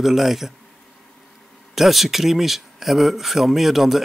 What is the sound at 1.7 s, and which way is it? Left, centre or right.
Speech, centre.